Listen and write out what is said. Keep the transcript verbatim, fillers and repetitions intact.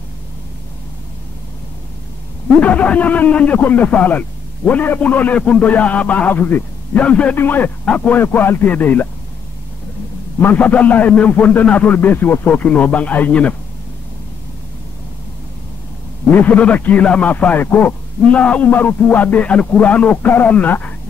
Nkata ñamen nganje ko mbe falal woli e ɓulole kunto ya Aba Hafsi yam fe ɗiŋo e ako e ko altede la man fatalla e men fonde natol ɓe si wo sokino ban ay ñinef ni fotata kiilama faye ko na Umaru tuwa ɓe alqur'an o karanna.